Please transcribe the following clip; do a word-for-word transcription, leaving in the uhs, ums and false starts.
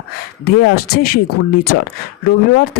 ধেয়ে আসছে সেই ঘূর্ণিঝড়। রবিবার।